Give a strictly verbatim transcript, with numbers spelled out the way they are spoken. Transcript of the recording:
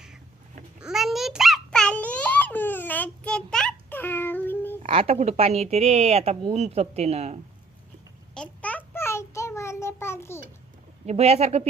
आता कुठं पाणी येते रे? आता ऊन तपते ना. भयासारखं.